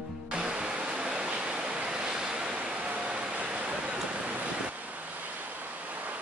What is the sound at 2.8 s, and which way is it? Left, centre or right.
Vehicle, right.